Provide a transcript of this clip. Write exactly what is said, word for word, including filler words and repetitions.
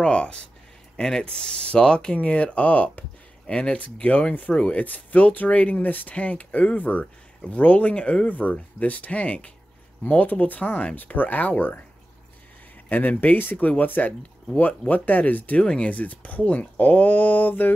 Across, and it's sucking it up, and it's going through. It's filtrating this tank over, rolling over this tank multiple times per hour. And then basically what's that what what that is doing is it's pulling all those